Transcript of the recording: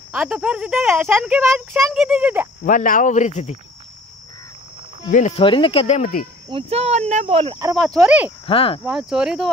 हाँ, तो फिर सीधे शन की बात, शन की दी सीधे। वा लाओ वरी सीधी। विन छोरी ने कह दे मती। ऊंचो ने बोल। अरे वा छोरी? हाँ। वा छोरी तो।